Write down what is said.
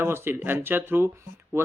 असतील यांच्या थ्रू. व.